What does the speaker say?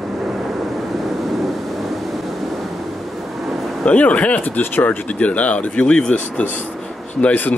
Now you don't have to discharge it to get it out. If you leave this nice and